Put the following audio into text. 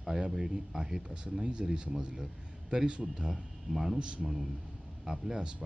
आया बहिणी आहेत असं नाही जरी समजलं तरीसुद्धा माणूस म्हणून आपल्या आसपास.